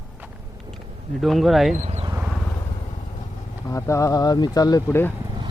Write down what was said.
हे डोंगर आहे. आता मी चाललोय पुढे.